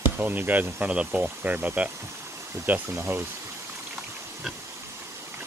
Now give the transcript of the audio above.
Holding you guys in front of the pole. Sorry about that. Adjusting the hose.